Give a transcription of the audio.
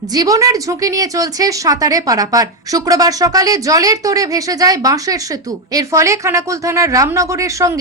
জীবনের ঝুঁকি নিয়ে চলছে সাঁতারে পারাপার। শুক্রবার সকালে জলের তোড়ে ভেসে যায় বাঁশের সেতু। এর ফলে খানাকুল থানার রামনগরের সঙ্গে